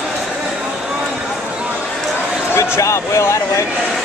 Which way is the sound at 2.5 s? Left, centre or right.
Left.